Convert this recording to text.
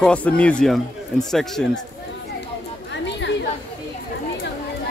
Across the museum in sections.